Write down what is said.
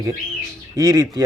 ಈ ರೀತಿಯ.